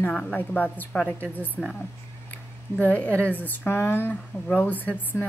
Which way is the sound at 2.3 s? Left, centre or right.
Left.